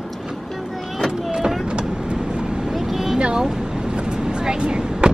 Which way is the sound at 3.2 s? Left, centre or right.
Right.